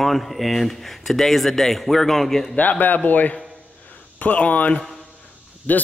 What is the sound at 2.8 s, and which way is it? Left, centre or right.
Speech, left.